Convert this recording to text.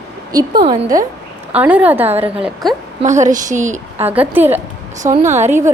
இப்போ வந்து அனுராதா அவர்களுக்கு மகரிஷி அகத்தியர் சொன்ன அறிவுரை.